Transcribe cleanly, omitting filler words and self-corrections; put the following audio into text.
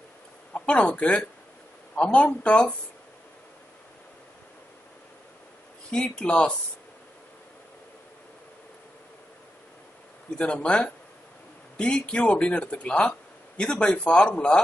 அப்போ நமக்கு amount of heat loss, இதை நம்ம dQ அப்படின்னு எடுத்துக்கலாம். இது பை ஃபார்முலா.